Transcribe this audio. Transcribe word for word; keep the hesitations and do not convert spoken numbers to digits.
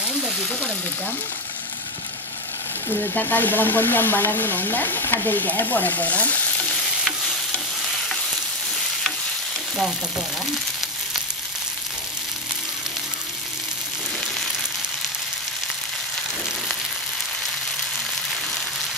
வட்டிட்டு கொண்டுட்டோம். இது தக்காளி பழம் கொஞ்சம் வதங்கினோடனே கத்திரிக்காயை போட போகிறோம். வதக்க போகிறோம்.